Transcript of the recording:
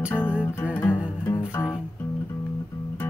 Telegraph Lane.